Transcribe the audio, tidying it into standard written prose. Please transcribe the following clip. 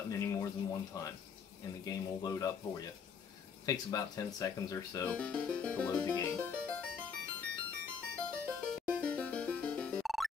Any more than one time, and the game will load up for you. It takes about 10 seconds or so to load the game.